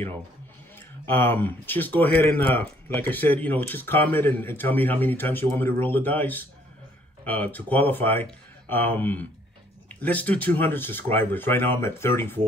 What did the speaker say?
Just go ahead and, like I said, you know, just comment and tell me how many times you want me to roll the dice to qualify. Let's do 200 subscribers. Right now I'm at 34.